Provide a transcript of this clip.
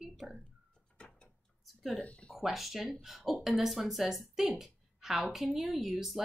paper? It's a good question. Oh, and this one says, think, how can you use